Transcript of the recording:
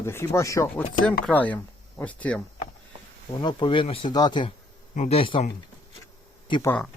Хіба що ось цим краєм, ось цим, воно повинно сідати, ну, десь там, типа.